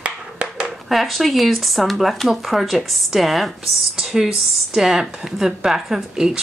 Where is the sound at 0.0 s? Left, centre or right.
Centre.